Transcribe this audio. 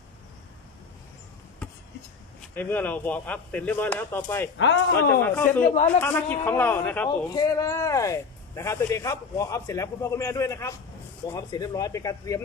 ในเมื่อเรา warm up เสร็จเรียบร้อยแล้วต่อไป เราจะมาเข้าสู่ เสร็จเรียบร้อยแล้ว ภารกิจของเรานะครับผม โอเคเลยนะครับเด็กๆครับ warm up เสร็จแล้วคุณพ่อคุณแม่ด้วยนะครับ warm up เสร็จเรียบร้อยเป็นการเตรียม